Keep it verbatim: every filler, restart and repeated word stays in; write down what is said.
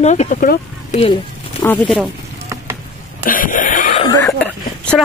ना पकड़ो, ये लो। आप इधर आओ।